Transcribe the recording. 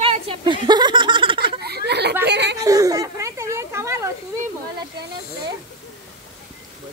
De frente bien cabal estuvimos. No le tienen fe.